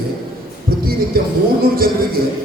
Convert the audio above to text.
ಪ್ರತಿನಿತ್ಯ 300 ಜನರಿಗೆ.